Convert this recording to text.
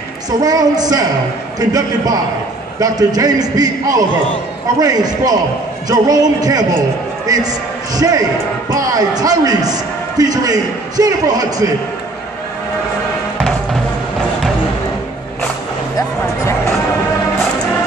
Surround sound conducted by Dr. James B. Oliver, arranged from Jerome Campbell. It's Shade by Tyrese, featuring Jennifer Hudson. That's my jacket.